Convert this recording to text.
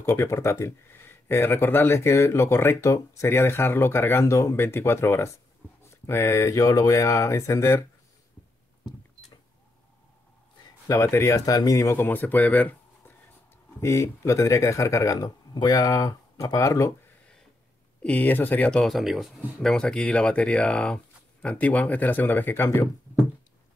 Portátil. Recordarles que lo correcto sería dejarlo cargando 24 horas. Yo lo voy a encender. La batería está al mínimo, como se puede ver, y lo tendría que dejar cargando. Voy a apagarlo y eso sería todo, amigos. Vemos aquí la batería antigua. Esta es la segunda vez que cambio.